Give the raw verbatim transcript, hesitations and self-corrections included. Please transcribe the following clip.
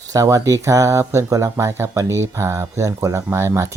สวัสดีครับเพื่อนคนรักไม้ครับวันนี้พาเพื่อนคนรักไม้มาที่